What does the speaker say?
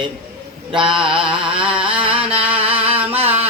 প্রাণ।